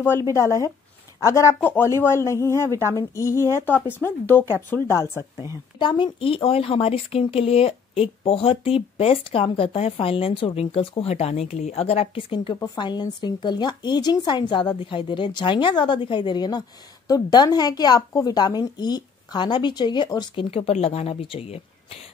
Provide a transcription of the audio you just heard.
Oil भी डाला है। अगर आपको ऑलिव ऑयल नहीं है, विटामिन ई ही है, तो आप इसमें 2 कैप्सूल डाल सकते हैं। Vitamin E oil हमारी स्किन के लिए एक बहुत ही बेस्ट काम करता है फाइन लाइन्स और रिंकल्स को हटाने के लिए। अगर आपकी स्किन के ऊपर fine lines, wrinkle या एजिंग साइन ज्यादा दिखाई दे रहे हैं, झाइयां ज्यादा दिखाई दे रही है ना, तो डन है कि आपको विटामिन ई खाना भी चाहिए और स्किन के ऊपर लगाना भी चाहिए।